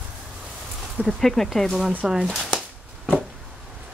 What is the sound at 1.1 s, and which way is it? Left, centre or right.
Speech, centre.